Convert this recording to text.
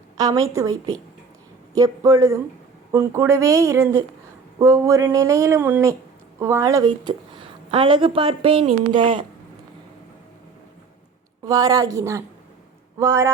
அமைத்து வைப்பேன். எப்பொழுதும் உன் கூடவே இருந்து ஒவ்வொரு நிலையிலும் உன்னை வாழ வைத்து அழகு பார்ப்பேன் இந்த வாராகி நான்.